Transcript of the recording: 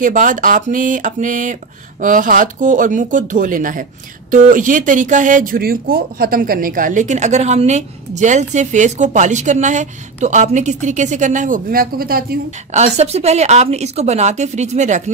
के बाद आपने अपने हाथ को और मुंह को धो लेना है। तो ये तरीका है झुर्रियों को ख़त्म करने का। लेकिन अगर हमने जेल से फेस को पॉलिश करना है तो आपने किस तरीके से करना है वो भी मैं आपको बताती हूँ। सबसे पहले आपने इसको बना के फ्रिज में रखना।